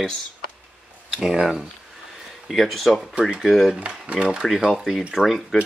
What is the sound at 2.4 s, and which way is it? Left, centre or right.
Speech, centre.